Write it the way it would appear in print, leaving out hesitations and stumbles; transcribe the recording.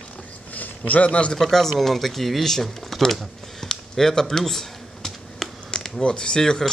Уже однажды показывал нам такие вещи. Кто это? Это плюс. Вот, все ее хорошо.